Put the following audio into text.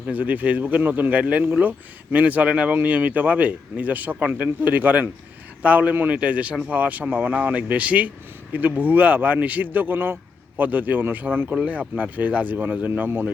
আপনি যদি ফেসবুকের নতুন গাইডলাইনগুলো মেনে চলেন এবং নিয়মিতভাবে নিজস্ব কন্টেন্ট তৈরি করেন, তাহলে মনিটাইজেশন পাওয়ার সম্ভাবনা অনেক বেশি। কিন্তু ভুয়া বা নিষিদ্ধ কোনো পদ্ধতি অনুসরণ করলে আপনার পেজ আজীবনের জন্য।